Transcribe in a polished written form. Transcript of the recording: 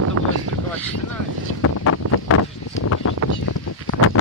To była strykowati.